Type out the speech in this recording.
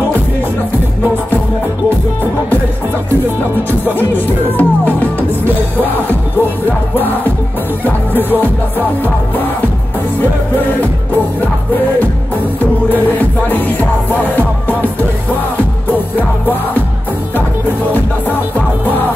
Pięć raz w jedną stronę, głowę w drugą też. Za chwilę straty ci zaczyna stres. Z lewa do prawa, tak wygląda zabawa. Z lewej do prawej, w górę ręka, riki, pa, pa, pa, pa. Z lewa do prawa, tak wygląda zabawa.